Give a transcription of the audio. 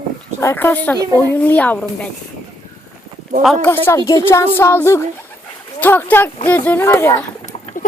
Arkadaşlar oyunlu yavrum ben. Arkadaşlar geçen saldık. Tak tak diye dönüver ya.